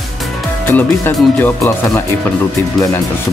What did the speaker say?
Terlebih tanggung jawab pelaksana event rutin bulanan tersebut.